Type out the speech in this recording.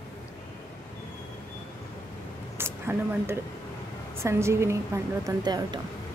హనుమంతుడు సంజీవిని పర్వతం తేవటం.